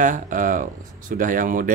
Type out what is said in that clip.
Sudah yang modern.